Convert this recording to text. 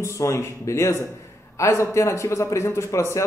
Funções, beleza? As alternativas apresentam os processos.